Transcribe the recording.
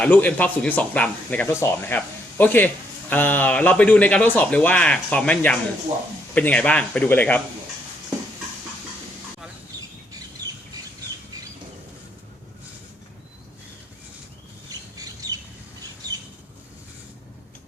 ลูก M Top 0.2 กรัมในการทดสอบนะครับ โอเค เราไปดูในการทดสอบเลยว่าความแม่นยำเป็นยังไงบ้างไปดูกันเลยครับ